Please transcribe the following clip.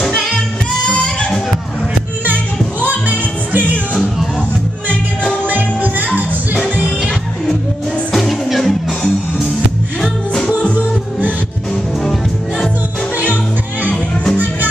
Man beg, make a poor man steal, make an old man blush and a young boy squeal. I was born full of luck, that's what they all say. I got.